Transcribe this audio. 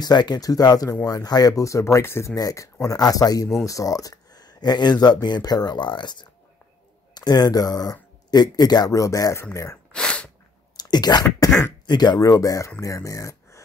2nd, 2001, Hayabusa breaks his neck on an Asai moonsault and ends up being paralyzed. And it got real bad from there. It got real bad from there, man.